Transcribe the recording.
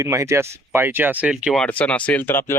माहिती पाहिजे असेल किंवा अडचण असेल तर आपल्याला.